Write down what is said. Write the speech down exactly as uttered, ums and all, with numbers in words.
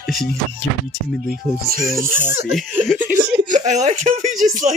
Yuri timidly closes her own copy. I like how we just like.